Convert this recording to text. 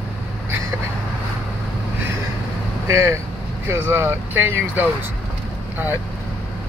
Yeah, because can't use those. All right.